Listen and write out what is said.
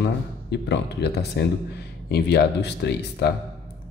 E pronto, já está sendo enviado os três, tá?